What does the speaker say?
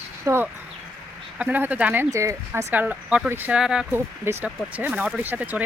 তো আপনারা হয়তো জানেন যে আজকাল অটোরিকশারা খুব ডিস্টার্ব করছে, মানে অটোরিকশাতে চড়ে।